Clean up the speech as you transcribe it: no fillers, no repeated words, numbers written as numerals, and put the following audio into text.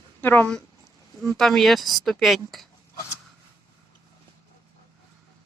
Ром, ну там є ступенька.